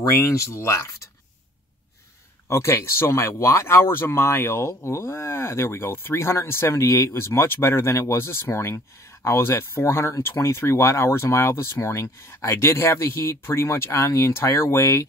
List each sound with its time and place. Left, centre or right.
0.1 s speech: left
2.4 s speech: left